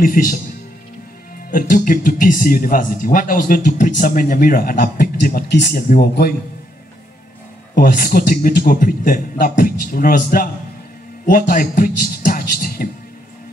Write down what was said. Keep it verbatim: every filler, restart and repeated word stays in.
Fisherman, and took him to Kisii University. One day I was going to preach somewhere in Nyamira, and I picked him at Kisii, and we were going. He was escorting me to go preach there. And I preached. When I was done, what I preached touched him.